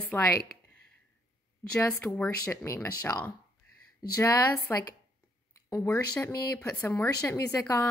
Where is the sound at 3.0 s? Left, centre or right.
Left.